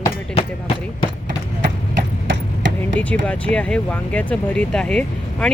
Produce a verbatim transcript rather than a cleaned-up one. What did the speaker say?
भेटेल इथे भाकरी. भेंडीची भाजी आहे, वांग्याचं भरीत आहे आणि.